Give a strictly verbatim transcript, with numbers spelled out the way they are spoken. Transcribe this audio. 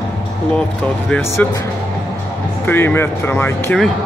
Lopta od deset, tri metra, majke mi.